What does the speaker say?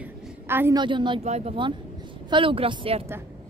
Ádi nagyon nagy bajban van. Felugrasz érte.